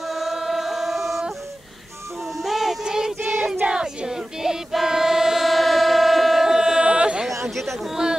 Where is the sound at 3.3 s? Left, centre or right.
Centre.